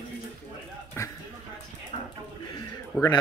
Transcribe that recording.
We're going to